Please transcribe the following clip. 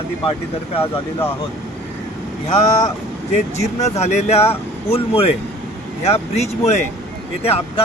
पार्टीतर्फे आज आलेलो आहोत. ह्या जे जीर्ण झालेल्या पूलमुळे, ह्या ब्रिजमुळे येथे अपघात.